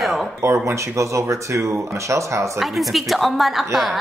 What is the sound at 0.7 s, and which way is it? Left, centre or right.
Speech, right.